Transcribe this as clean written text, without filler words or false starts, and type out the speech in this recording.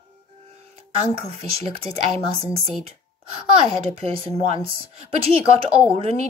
Uncle Fish looked at Amos and said, "I had a person once, but he got old and he